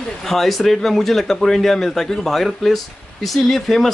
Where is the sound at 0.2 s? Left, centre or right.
Centre.